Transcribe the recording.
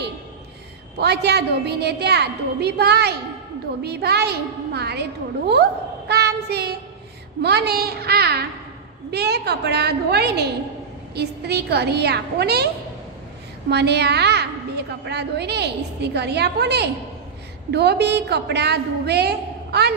પહોંચ્યા ધોબીને ત્યાં. ધોબીભાઈ, ધોબીભાઈ, મારે થોડું કામ છે, મને આ બે કપડાં ધોઈને ઇસ્ત્રી કરી આપો ને. મને આ બે કપડાં ધોઈને ઇસ્ત્રી કરી આપો ને. ધોબી કપડાં ધોવે.